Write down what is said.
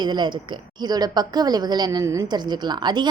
இதில் இருக்குது. இதோட பக்க விளைவுகள் என்னென்னு தெரிஞ்சுக்கலாம். அதிக